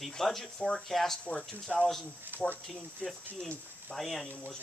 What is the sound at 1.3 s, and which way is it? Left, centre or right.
Speech, centre.